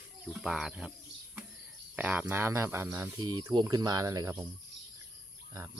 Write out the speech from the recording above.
อยู่ป่านะครับ ไปอาบน้ำนะครับ อาบน้ำที่ท่วมขึ้นมานั่นแหละครับผม อาบ